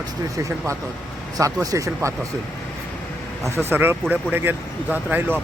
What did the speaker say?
Station पाहतो, सातवं station पाहत असेल. असं सरळ पुढे पुढे जात राहिलो.